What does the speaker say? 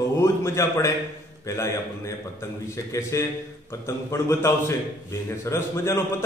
બહુ જ મજા પડે. પહેલા એ આપણને પતંગ વિશે કહેશે, પતંગ પણ બતાવશે. બેને સરસ મજાનો પતંગ.